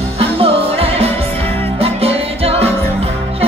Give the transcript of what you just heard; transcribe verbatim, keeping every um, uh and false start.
Amores de aquellos.